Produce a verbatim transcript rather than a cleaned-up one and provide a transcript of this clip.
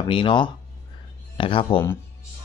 นี้เนาะ นะครับผม